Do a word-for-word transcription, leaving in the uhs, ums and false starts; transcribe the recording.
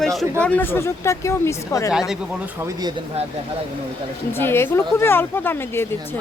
এই সুবর্ণ সুযোগটা কেউ মিস করেন না। যাই দেখবে বলো সবই দিয়ে দেন ভাই, আর দেখা লাগবে না ওই কালেকশন। জি, এগুলো খুবই অল্প দামে দিয়ে দিচ্ছে।